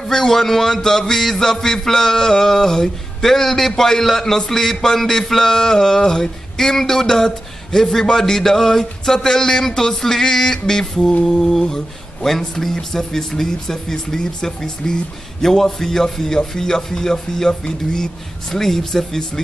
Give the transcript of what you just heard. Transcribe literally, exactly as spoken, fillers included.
Everyone want a visa fi fly. Tell the pilot no sleep on the flight. Him do that, everybody die. So tell him to sleep before. When sleep, say fi sleep, say fi sleep, say fi sleep. You a fi, a fi, a fi, a fi, a fi, a fi do it. Sleep, say fi sleep.